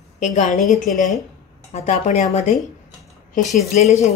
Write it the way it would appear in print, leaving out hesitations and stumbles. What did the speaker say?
एक गाळणी घेतलेली आहे. आता आपण यामध्ये हे शिजलेले.